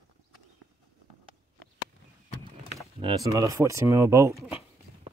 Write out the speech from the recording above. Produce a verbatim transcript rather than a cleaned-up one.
There's another forty mil bolt.